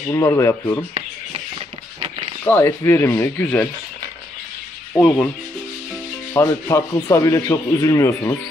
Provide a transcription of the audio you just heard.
Bunları da yapıyorum. Gayet verimli, güzel, uygun. Hani takılsa bile çok üzülmüyorsunuz.